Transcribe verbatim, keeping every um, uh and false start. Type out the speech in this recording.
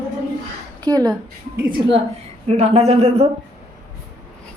কি হলো? কিছু না, একটু ঠান্ডা জল দে তো।